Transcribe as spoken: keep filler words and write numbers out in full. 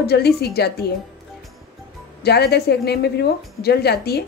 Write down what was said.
जल्दी सीख जाती है, ज़्यादा देर सेकने में फिर वो जल जाती है।